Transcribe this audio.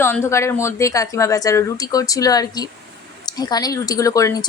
অন্ধকারের মধ্যেই কাকিমা বেচারা রুটি করছিল আর কি, এখানেই রুটিগুলো করে নিচ্ছে।